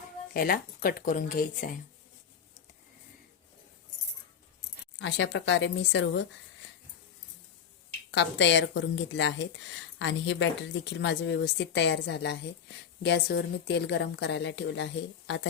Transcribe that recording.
याला कट करून घ्यायचं आहे. अशा प्रकारे मी सर्व काप तयार करून घेतला आहेत आणि हे बॅटर देखील माझं व्यवस्थित तयार झालं आहे. गॅसवर मी तेल गरम करायला ठेवलं आहे. आता.